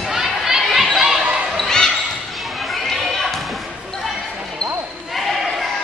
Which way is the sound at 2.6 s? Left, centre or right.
Centre.